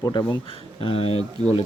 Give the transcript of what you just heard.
এবং কি বলে।